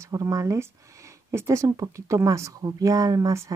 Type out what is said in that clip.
Formales. Este es un poquito más jovial, más